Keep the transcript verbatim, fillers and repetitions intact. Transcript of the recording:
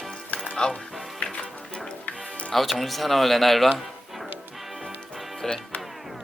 아우, 아우, 정신 사나워. 레나, 일로와. 그래.